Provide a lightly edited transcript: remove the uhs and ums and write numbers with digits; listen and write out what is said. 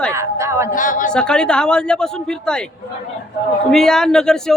सकाळी 10 वाजल्यापासून फिरताय तुम्ही. या नगरसेवक.